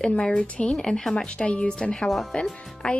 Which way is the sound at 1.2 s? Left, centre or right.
Left.